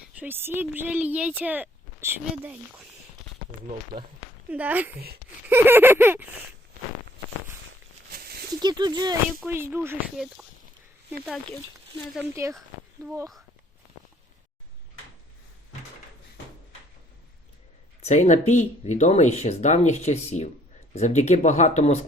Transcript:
Що сік вже лється швиденько. Знов, да? Да. Тільки тут же якось дуже швидко. Не так, як на там тих двох. Цей напій відомий ще з давніх часів. Завдяки багатому